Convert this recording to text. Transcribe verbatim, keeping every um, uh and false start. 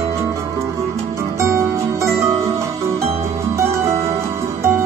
(no speech)